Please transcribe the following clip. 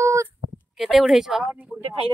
କେତେ ଉଠେଇଛ?